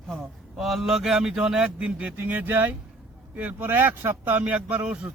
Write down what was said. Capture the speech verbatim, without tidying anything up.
হ্যাঁ। ওর লগে আমি যখন একদিন ডেটিং এ যাই, এরপরে এক সপ্তাহ আমি একবার ওষুধ।